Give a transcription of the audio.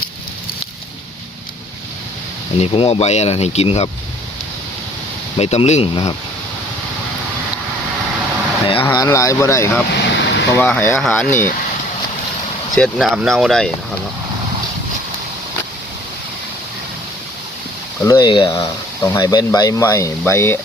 อันนี้ผมเอาใบอันนั้นให้กินครับ ใบตำลึงนะครับ ให้อาหารหลายบ่ได้ครับ เพราะว่าให้อาหารนี่ เช็ดน้ำเน่าได้นะครับเนาะ ก็เลยต้องให้เป็นใบไม้ใบ